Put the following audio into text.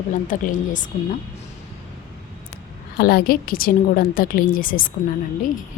అంతా క్లీన్ చేసుకున్నా. అలాగే కిచెన్ కూడా అంతా క్లీన్ చేసేసుకున్నానండి.